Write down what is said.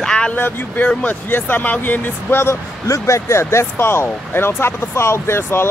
I love you very much. Yes, I'm out here in this weather. Look back there. That's fog. And on top of the fog, there's a